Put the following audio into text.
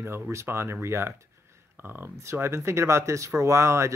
respond and react. So I've been thinking about this for a while.